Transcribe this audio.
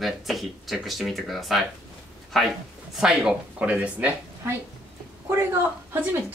で、ぜひチェックしてみてください。はい、最後これですね。はい、これが初めて。